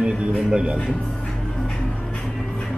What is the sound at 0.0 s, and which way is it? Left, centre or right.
Speech, centre.